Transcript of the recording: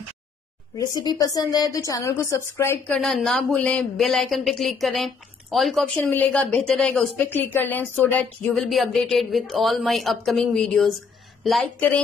Recipe पसंद आए तो चैनल को सब्सक्राइब करना ना भूलें, बेल आइकन पे क्लिक करें, ऑल का ऑप्शन मिलेगा, बेहतर रहेगा उस पर क्लिक कर लें, so that you will be updated with all my upcoming videos. Like करें।